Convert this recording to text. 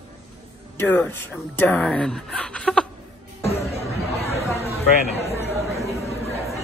Gosh, I'm dying. Brandon.